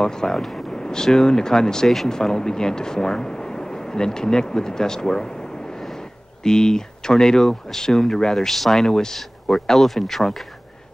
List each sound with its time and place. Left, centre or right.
0.0 s speech: centre
0.4 s speech: centre
0.7 s speech: centre
6.4 s speech: centre